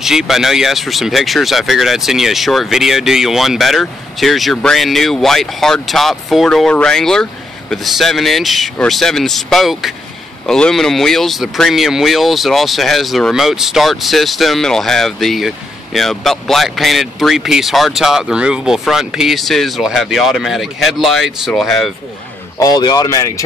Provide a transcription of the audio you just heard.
Jeep. I know you asked for some pictures. I figured I'd send you a short video, do you one better. So here's your brand new white hardtop four-door Wrangler with the 7-inch or 7-spoke aluminum wheels, the premium wheels. It also has the remote start system. It'll have the black painted three-piece hardtop, the removable front pieces. It'll have the automatic headlights. It'll have all the automatic